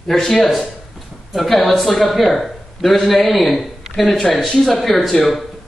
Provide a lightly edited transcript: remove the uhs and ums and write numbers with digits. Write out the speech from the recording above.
There she is. Okay, let's look up here. There's an alien penetrated. She's up here too.